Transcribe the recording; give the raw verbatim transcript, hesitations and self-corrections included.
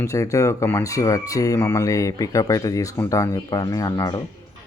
నుంచి అయితే ఒక మనిషి వచ్చి మమ్మల్ని పికప్ అయితే తీసుకుంటా అని చెప్పని అన్నాడు.